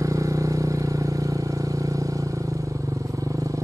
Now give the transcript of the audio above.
(no speech)